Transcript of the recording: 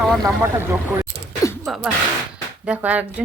আমার নাম্বারটা যোগ করে। বাবা, দেখো একজন।